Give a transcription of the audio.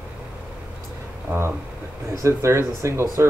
Since there is a single server.